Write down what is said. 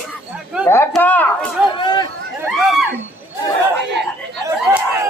కేక!